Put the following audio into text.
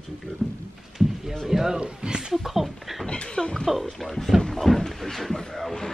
Yo, yo. It's so cold. It's so cold. It's so cold. They take like an hour.